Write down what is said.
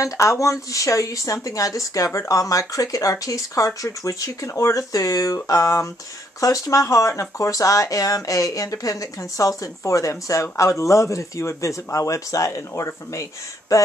And I wanted to show you something I discovered on my Cricut Artiste cartridge, which you can order through Close to My Heart, and of course I am a independent consultant for them, so I would love it if you would visit my website and order from me. But